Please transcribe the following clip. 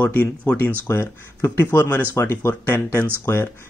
14, 14 square, 54 minus 44 10, 10 square.